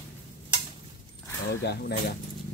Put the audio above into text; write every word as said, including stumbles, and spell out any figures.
Rồi kìa, bên đây kìa.